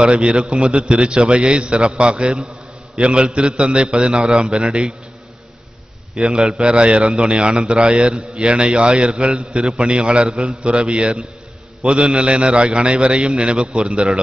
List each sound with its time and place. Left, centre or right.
0.0 s a man's voice: right
6.1 s a man's voice: centre
6.6 s a man's voice: right